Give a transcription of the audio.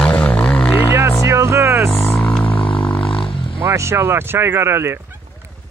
İlyas Yıldız. Maşallah Çaygarali.